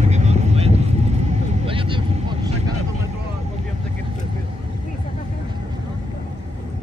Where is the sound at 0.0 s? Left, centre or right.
Right.